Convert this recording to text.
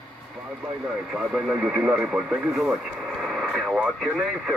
5 by 9, 5 by 9, you signal report. Thank you so much. Now, what's your name, sir?